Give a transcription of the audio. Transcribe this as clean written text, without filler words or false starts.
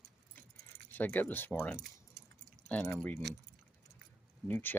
So I get up this morning and I'm reading new chapter.